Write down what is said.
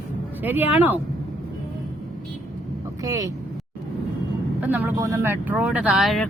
ശരിയാണോ? ഓക്കേ. ഇപ്പം നമ്മൾ പോകുന്ന മെട്രോയുടെ താഴെ.